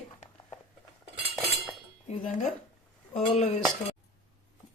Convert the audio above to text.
ఈ విధంగా బౌల్లో వేసుకోవాలి.